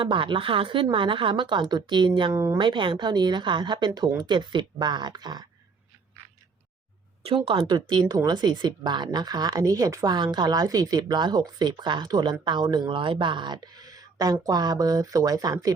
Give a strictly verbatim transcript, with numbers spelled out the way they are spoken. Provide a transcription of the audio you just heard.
บาทราคาขึ้นมานะคะ เมื่อก่อนตรุษจีนยังไม่แพงเท่านี้นะคะ ถ้าเป็นถุง เจ็ดสิบ บาทค่ะ ช่วงก่อนตรุษจีนถุงละ สี่สิบ บาทนะคะ อันนี้เห็ดฟางค่ะ ร้อยสี่สิบ ร้อยหกสิบ ค่ะ ถั่วลันเตา หนึ่งร้อย บาท แตงกวาเบอร์สวย สามสิบ